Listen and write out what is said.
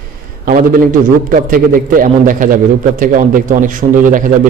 আমাদের বিল্ডিংটি রুফটপ থেকে দেখতে এমন দেখা যাবে। রুফটপ থেকে দেখতে অনেক সৌন্দর্য দেখা যাবে।